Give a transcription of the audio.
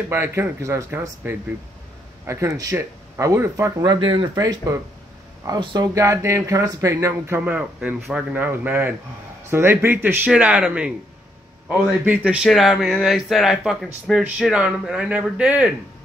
But I couldn't because I was constipated, people. I couldn't shit. I would have fucking rubbed it in their face, but I was so goddamn constipated, nothing would come out. And fucking I was mad. So they beat the shit out of me. Oh, they beat the shit out of me, and they said I fucking smeared shit on them, and I never did.